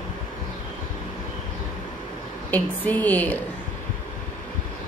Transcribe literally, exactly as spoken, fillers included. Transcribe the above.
Exhale.